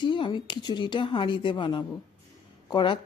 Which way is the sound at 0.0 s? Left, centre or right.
Centre.